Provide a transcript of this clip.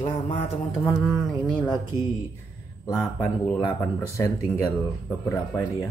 Lama teman-teman, ini lagi 88%, tinggal beberapa ini ya.